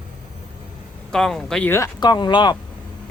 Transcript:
กล้องก็เยอะกล้องรอบ